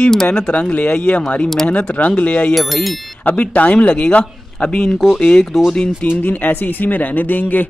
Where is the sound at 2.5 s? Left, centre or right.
Centre.